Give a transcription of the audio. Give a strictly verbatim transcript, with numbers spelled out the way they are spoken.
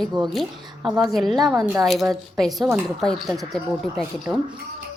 ಹೋಗಿ. ಅವಾಗೆಲ್ಲ ಒಂದು ಐವತ್ತು ಪೈಸೆ, ಒಂದು ರೂಪಾಯಿ ಇತ್ತು ಅನ್ಸುತ್ತೆ ಬೋಟಿ ಪ್ಯಾಕೆಟು.